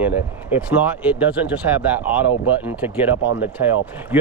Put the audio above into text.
In it. It's not, it doesn't just have that auto button to get up on the tail. You